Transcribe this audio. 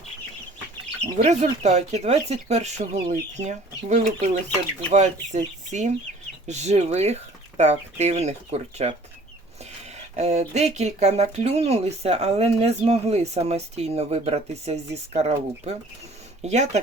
В результаті 21 липня вилупилося 27 живих та активних курчат. Декілька наклюнулися, але не змогли самостійно вибратися зі скаралупи. Я так